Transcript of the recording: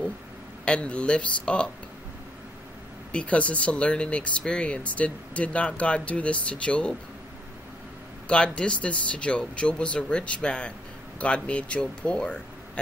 And lifts up, because it's a learning experience. Did not God do this to Job? God did this to Job. Job was a rich man. God made Job poor.